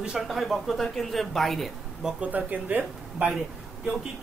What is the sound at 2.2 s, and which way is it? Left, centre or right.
Speech, right.